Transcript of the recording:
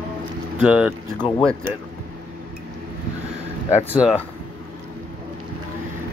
To go with it. That's.